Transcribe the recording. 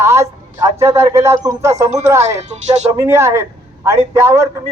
आजच्या तारखेला तुमचा समुद्र आहे, तुमच्या जमिनी आहेत आणि त्यावर तुम्ही.